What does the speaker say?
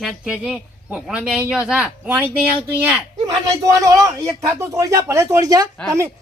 ખેંચ ખેંચી કોકણો બેસી ગયો છે, પાણી જ નહીં આવતું યાર. એ મારે નહીં જોવાનો હળો. એક ખાતું તોડી જા, ભલે તોડી જા. તમે.